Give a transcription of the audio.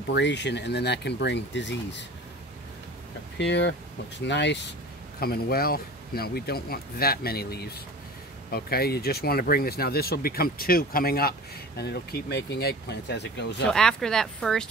Abrasion, and then that can bring disease. Up here, looks nice, coming well. Now we don't want that many leaves. Okay, you just want to bring this. Now this will become two coming up, and it'll keep making eggplants as it goes up. So after that first